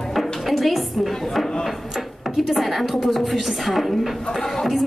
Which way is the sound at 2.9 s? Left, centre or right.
Centre.